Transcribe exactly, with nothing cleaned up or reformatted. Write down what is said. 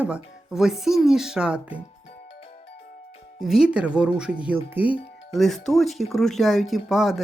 В осінні шати. Вітер ворушить гілки, листочки кружляють і падають.